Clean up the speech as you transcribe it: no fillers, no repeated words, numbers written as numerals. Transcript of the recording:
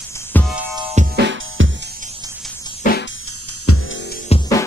(no speech)